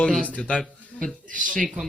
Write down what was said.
Повністю, так? Під шиком.